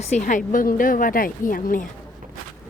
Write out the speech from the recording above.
สิให้เบิ่งเด้อว่าได้อีหยังเนี่ย